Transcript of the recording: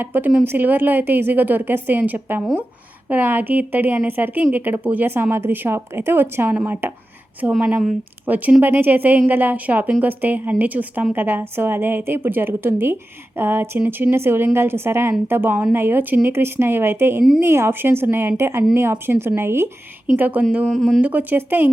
లేకపోతే మేము సిల్వర్లో అయితే ఈజీగా దొరికేస్తాయి అని చెప్పాము. రాగి, ఇత్తడి అనేసరికి ఇంక ఇక్కడ పూజా సామాగ్రి షాప్కి అయితే వచ్చామన్నమాట. సో మనం వచ్చిన పనే చేసేయం కదా, షాపింగ్కి వస్తే అన్నీ చూస్తాం కదా. సో అదే అయితే ఇప్పుడు జరుగుతుంది. చిన్న చిన్న శివలింగాలు చూసారా ఎంత బాగున్నాయో. చిన్ని కృష్ణయ్య అయితే ఎన్ని ఆప్షన్స్ ఉన్నాయంటే అన్ని ఆప్షన్స్ ఉన్నాయి. ఇంకా కొంత ముందుకు వచ్చేస్తే.